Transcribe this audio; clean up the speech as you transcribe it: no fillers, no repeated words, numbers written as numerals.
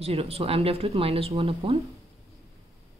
0. So I'm left with minus 1 upon.